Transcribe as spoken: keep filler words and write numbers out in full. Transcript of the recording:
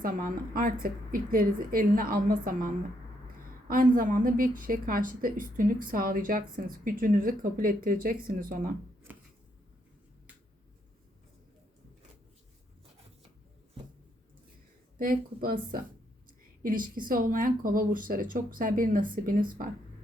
Zamanı. Artık iplerinizi eline alma zamanı. Aynı zamanda bir kişiye karşı da üstünlük sağlayacaksınız. Gücünüzü kabul ettireceksiniz ona. Ve kupası. İlişkisi olmayan kova burçları, çok güzel bir nasibiniz var.